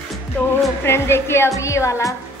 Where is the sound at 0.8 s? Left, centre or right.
Centre.